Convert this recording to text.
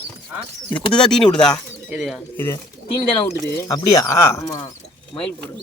இது குத்துதா தீனி விடுதா? எது? இது. தீனி தானே விட்டுது. அப்படியா? ஆமா, மயில் போடு.